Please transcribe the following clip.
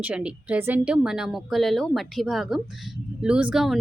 Present మన మొక్కలలో మట్టి భాగం లూజ్గా.